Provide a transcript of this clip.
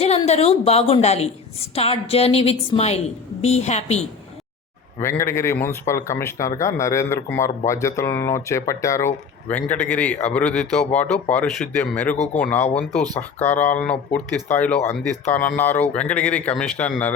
ప్రజలందరూ బాగుండాలి. Start journey with smile. Be happy. Venkatagiri municipal కమిషనర్గా నరేంద్ర కుమార్ బాధ్యతలను చేపట్టారు. వెంకటగిరి అభివృద్ధితో పాటు పారిశుద్ధ్యం మెరుగుకు నా వంతు సహకారాలను పూర్తి స్థాయిలో అందిస్తానన్నారు. వెంకటగిరి కమిషనర్.